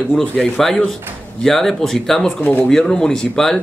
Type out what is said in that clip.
Algunos ya hay fallos, ya depositamos como gobierno municipal.